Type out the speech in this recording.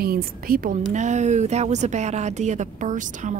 People know that was a bad idea the first time.